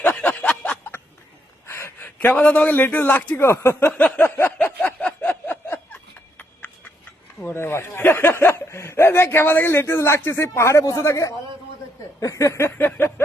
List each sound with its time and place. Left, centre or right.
0.0 s a sound: left
1.6 s a sound: left
2.1 s a man's voice: centre
3.4 s speech: left
3.9 s a man's voice: centre
4.2 s speech: left
4.5 s a sound: left
7.4 s speech: left
12.7 s a man's voice: left